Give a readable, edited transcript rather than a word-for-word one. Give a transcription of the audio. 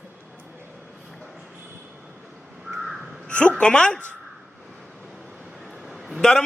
શું કમાલ છે!